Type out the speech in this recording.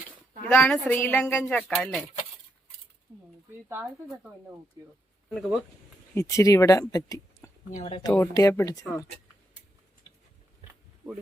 ഇതാണ് ശ്രീലങ്കൻ ചക്ക അല്ലേ? ഇച്ചിരി ഇവിടെ പറ്റി തോട്ടിയെ പിടിച്ചു.